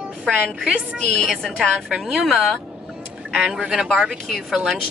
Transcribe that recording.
Friend Christy is in town from Yuma, and we're gonna barbecue for lunch.